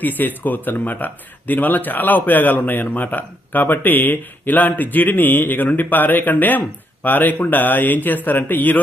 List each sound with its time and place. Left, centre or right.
0.0 s speech: left